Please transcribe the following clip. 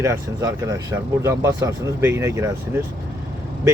Girersiniz arkadaşlar. Buradan basarsınız, beyine girersiniz.